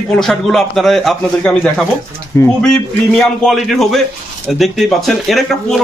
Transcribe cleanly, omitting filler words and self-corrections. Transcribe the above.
Polo shirt গুলো আপনাদেরকে আমি দেখাবো, খুবই প্রিমিয়াম কোয়ালিটির হবে, দেখতেই পাচ্ছেন। এর একটা পোলো।